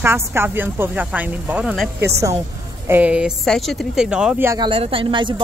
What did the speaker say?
Cascaviano, o povo já tá indo embora, né? Porque são 7h39 e a galera tá indo mais embora.